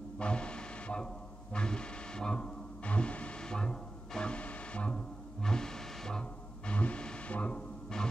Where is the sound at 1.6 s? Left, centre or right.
Left.